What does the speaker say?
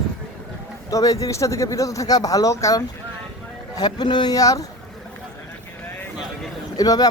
তবে এই জিনিসটা থেকে বিরত থাকা ভালো, কারণ happy new year এভাবে।